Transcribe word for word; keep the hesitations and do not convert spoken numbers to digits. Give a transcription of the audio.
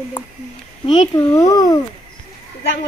Mithu.